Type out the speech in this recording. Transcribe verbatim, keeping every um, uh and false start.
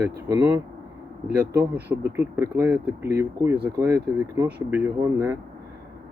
Воно для того, щоб тут приклеїти плівку і заклеїти вікно, щоб його не.